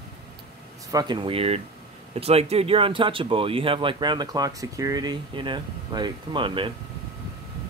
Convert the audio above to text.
It's fucking weird. It's like, dude, you're untouchable. You have, like, round-the-clock security, you know? Like, come on, man.